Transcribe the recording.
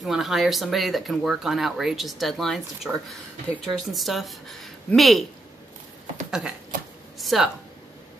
You want to hire somebody that can work on outrageous deadlines to draw pictures and stuff? Me! Okay, so.